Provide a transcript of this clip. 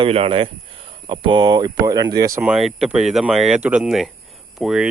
അപ്പോൾ ഇപ്പോൾ 2 ദിവസമായിട്ട് പെയ്ത മഴയെ തുടർന്ന് പുഴ.